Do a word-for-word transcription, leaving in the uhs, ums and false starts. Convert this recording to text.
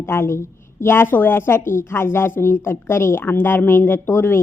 आले. या सोहळ्यासाठी खासदार सुनील तटकरे, आमदार महेंद्र थोरवे.